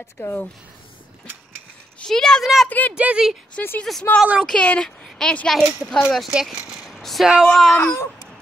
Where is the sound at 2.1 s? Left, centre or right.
Centre.